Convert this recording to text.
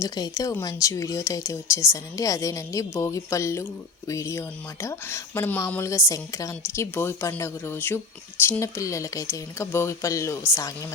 అందుకైతే ఒక మంచి వీడియోతో అయితే వచ్చేసానండి. అదేనండి భోగిపళ్ళు వీడియో అనమాట. మనం మామూలుగా సంక్రాంతికి భోగి పండుగ రోజు చిన్నపిల్లలకైతే కనుక భోగిపళ్ళు సాంగ్యం.